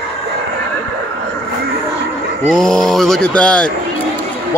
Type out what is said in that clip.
Whoa, look at that.